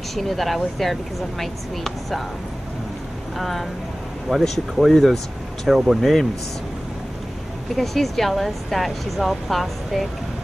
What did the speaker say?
She knew that I was there because of my tweet, so. Why does she call you those terrible names? Because she's jealous that she's all plastic.